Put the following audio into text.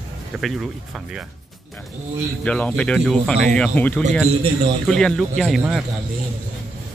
จะไปดูอีกฝั่งดีกว่า เดี๋ยวลองไปเดินดูฝั่งไหนดีกว่าโอ้โหทุเรียน ทุเรียนลูกใหญ่มาก การนี้นะครับ